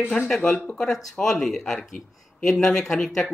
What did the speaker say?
ঘন্টা গল্প করা ছলে আর কি। এর নামে খানিকটা।